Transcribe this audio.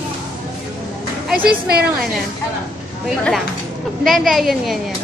Ay, sis, merong ano. Wait lang. Hindi, yun.